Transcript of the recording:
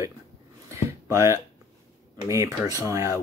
But me personally, I